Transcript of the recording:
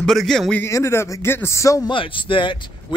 But again, we ended up getting so much that we